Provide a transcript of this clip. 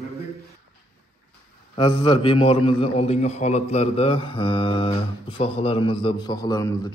Azizlar, bemorimizning oldingi holatlarida bu sohalarimizda.